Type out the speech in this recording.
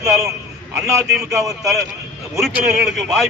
இருந்தாலும் அதிமுக உறுப்பினர்களுக்கு வாய்ப்பு.